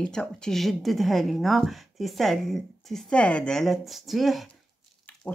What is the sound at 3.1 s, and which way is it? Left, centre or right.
Speech, centre.